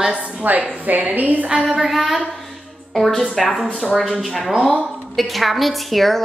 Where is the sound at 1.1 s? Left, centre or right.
Right.